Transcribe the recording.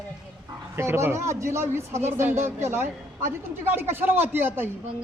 साहेबांना आजीला 20,000 दंड केलाय. आजी, तुमची गाडी कशाला वाहती आता ही?